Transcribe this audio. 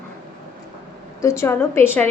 তো চলো প্রেশারে।